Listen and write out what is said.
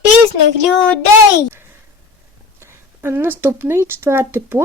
Різних людей. Наступний четвертий пункт.